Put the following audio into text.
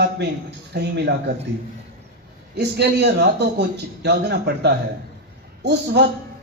में नहीं मिला करती। इसके लिए रातों को जागना पड़ता है। उस वक्त।